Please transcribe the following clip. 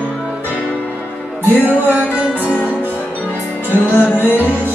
You were content to let me.